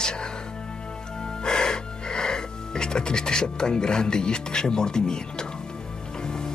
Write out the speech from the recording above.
Esta tristeza tan grande y este remordimiento.